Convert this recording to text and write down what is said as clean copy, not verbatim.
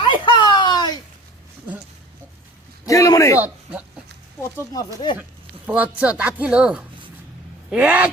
I high. কি হলো মনে? পচত মারছে রে। পচ্ছ তাতিল।